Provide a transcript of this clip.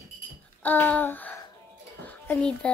I need